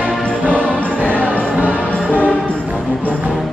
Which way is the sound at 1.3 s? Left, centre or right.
Right.